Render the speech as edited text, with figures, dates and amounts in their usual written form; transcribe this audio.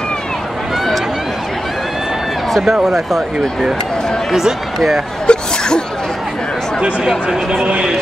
It's about what I thought he would do. Is it? Yeah. Participants in the AA.